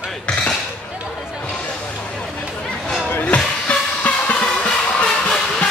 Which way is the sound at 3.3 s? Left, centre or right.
Left.